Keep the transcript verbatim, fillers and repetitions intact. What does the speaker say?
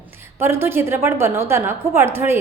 परंतु चित्रपट बनवताना खूप अडथळे.